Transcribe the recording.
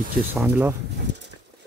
नीचे सांगला।